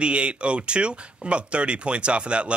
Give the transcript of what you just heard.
88.02. We're about 30 points off of that level.